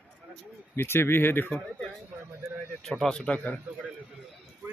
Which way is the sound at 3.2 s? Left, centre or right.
Left.